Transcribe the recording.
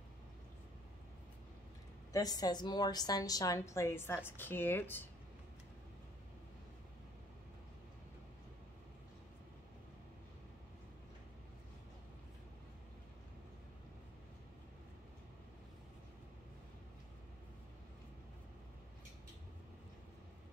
This says more sunshine, please. That's cute.